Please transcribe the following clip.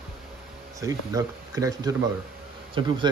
See, no connection to the motor. Some people say,